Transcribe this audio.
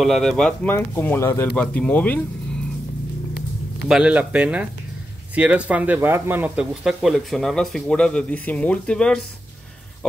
La de Batman como la del Batimóvil. Vale la pena. Si eres fan de Batman o te gusta coleccionar las figuras de DC Multiverse.